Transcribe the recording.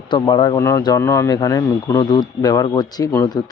তো বাড়ানোর জন্য আমি এখানে গুঁড়ো দুধ ব্যবহার করছি। গুঁড়ো দুধ।